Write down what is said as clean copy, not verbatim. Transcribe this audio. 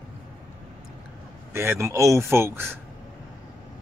They had them old folks.